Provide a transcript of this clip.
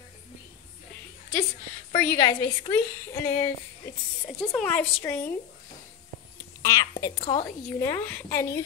Just for you guys, basically. And if it's just a live stream app, it's called YouNow, and you